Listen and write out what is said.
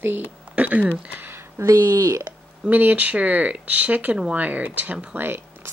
The miniature chicken wire template.